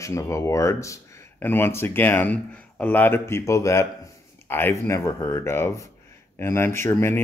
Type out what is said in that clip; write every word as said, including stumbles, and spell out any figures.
Of awards. And once again, a lot of people that I've never heard of, and I'm sure many